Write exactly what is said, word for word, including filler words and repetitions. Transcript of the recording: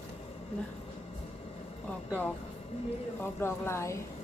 นะ ออกดอก ออกดอกหลาย